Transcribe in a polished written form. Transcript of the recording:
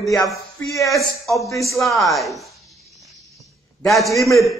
The affairs of this life, that he may